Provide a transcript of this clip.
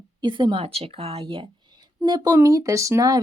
і зима чекає. Не помітиш навіть.